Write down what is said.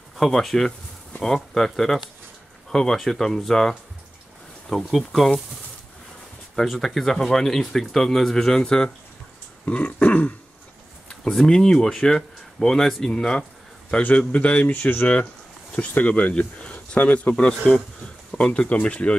Chowa się, o, tak jak teraz, chowa się tam za tą kubką. Także takie zachowanie instynktowne, zwierzęce zmieniło się, bo ona jest inna. Także wydaje mi się, że coś z tego będzie. Samiec po prostu, on tylko myśli o